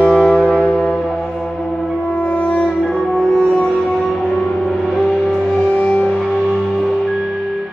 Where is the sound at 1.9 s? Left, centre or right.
Left.